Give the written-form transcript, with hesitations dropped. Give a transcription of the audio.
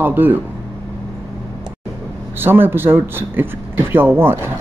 I'll do. Some episodes, if y'all want,